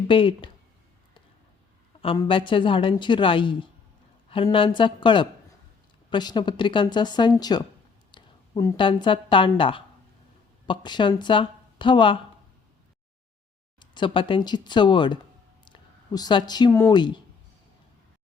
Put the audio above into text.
बेट, आंब्याच्या झाडांची राई, हरणांचा कळप, प्रश्नपत्रिकांचा संच, उंटांचा तांडा, पक्ष्यांचा थवा, चपात्यांची चवड, उसाची मोळी.